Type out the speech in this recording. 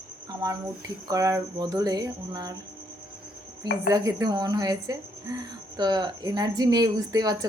আমার মুড ঠিক করার বদলে ওনার পিৎজা খেতে মন হয়েছে। তো এনার্জি নেই, বুঝতেই পারছো।